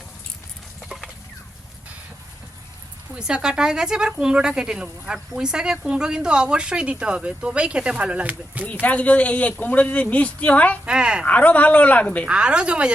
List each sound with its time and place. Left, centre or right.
3.2 s speech: centre
8.6 s speech: left
10.8 s speech: centre
11.3 s speech: left
12.3 s speech: centre